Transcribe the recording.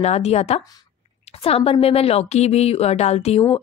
दिया था। सांभर में मैं लौकी भी डालती हूँ।